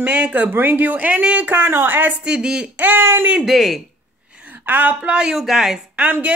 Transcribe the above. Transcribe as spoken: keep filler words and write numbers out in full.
Man could bring you any kind of S T D any day. I applaud you guys. I'm getting.